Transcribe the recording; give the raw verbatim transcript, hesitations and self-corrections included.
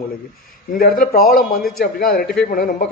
உங்களுக்கு. இந்த இடத்துல ப்ராப்ளம் வந்துச்சு அப்படின்னா அதை ரெட்டிஃபை பண்ணது ரொம்ப.